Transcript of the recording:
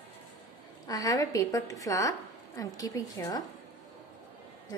I have a paper flower I am keeping here.